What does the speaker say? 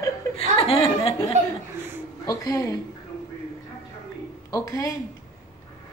Okay. Okay.